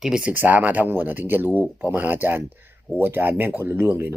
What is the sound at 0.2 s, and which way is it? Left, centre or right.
Speech, right.